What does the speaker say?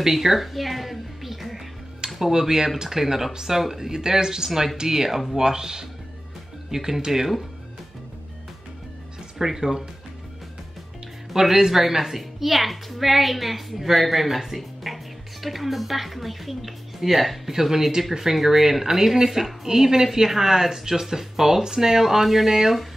Beaker. Yeah, the beaker. But we'll be able to clean that up. So there's just an idea of what you can do. So it's pretty cool. But it is very messy. Yeah, it's very messy. Very, very messy. It's like on the back of my fingers. Yeah, because when you dip your finger in, and even if you had just a false nail on your nail,